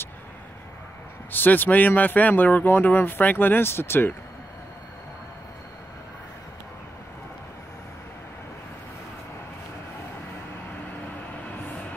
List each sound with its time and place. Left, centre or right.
1.3 s speech: left